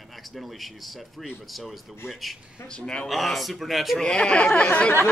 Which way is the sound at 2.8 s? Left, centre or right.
Left.